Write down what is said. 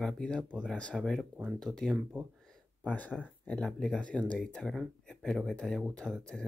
Rápida podrás saber cuánto tiempo pasas en la aplicación de Instagram. Espero que te haya gustado este.